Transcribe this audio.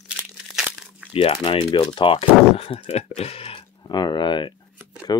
Yeah, not even be able to talk. All right.